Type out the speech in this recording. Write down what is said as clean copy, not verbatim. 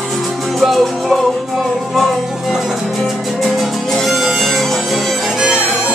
Whoa, whoa, whoa, whoa.